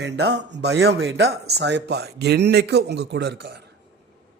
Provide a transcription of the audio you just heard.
வேண்டாம், பயம் வேண்டாம். சாயப்பா என்னைக்கும் உங்க கூட இருக்கார்.